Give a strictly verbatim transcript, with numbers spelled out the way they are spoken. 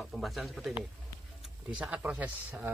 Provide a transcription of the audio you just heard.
Pembahasan seperti ini. Di saat proses.